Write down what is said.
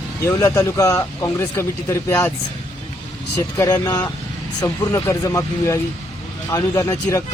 येवला तालुका काँग्रेस कमिटीतर्फे आज शेतकऱ्यांना संपूर्ण कर्जमाफी मिळावी, अनुदानाची रक्कम.